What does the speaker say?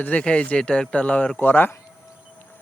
দেখাই যে এটা একটা লাউয়ের কড়া।